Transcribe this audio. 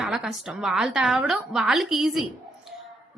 చాలా కష్టం. వాళ్ళు తేవడం వాళ్ళకి ఈజీ.